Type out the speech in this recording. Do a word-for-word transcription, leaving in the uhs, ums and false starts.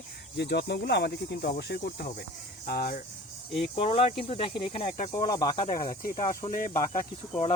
যে যত্নগুলো আমাদেরকে কিন্তু অবশ্যই করতে হবে। আর এই করলার কিন্তু দেখেন এখানে একটা করলা বাঁকা দেখা যাচ্ছে, এটা আসলে বাঁকা কিছু করলা।